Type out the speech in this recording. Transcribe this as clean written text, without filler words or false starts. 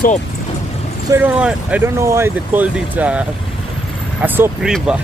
Soap. So I don't know why they called it a soap river.